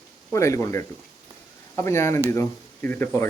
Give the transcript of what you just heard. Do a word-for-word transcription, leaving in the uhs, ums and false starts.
ഓല അതിൽ കൊണ്ടുപോയിട്ടു. അപ്പോൾ ഞാൻ എന്ത് ചെയ്തു, ഇതിന്റെ പുറകെ.